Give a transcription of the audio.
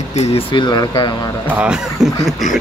तेजस्वी लड़का है हमारा। हाँ।